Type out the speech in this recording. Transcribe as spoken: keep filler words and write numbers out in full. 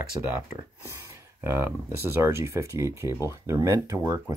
Adapter. Um, this is R G fifty-eight cable. They're meant to work with